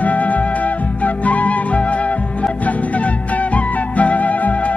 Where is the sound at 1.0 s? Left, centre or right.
Left.